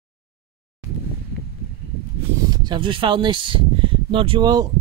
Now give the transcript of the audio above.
So I've just found this nodule.